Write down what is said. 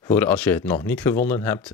Voor als je het nog niet gevonden hebt,